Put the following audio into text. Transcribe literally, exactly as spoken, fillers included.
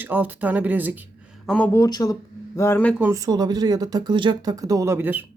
altı tane bilezik. Ama borç alıp verme konusu olabilir ya da takılacak takı da olabilir.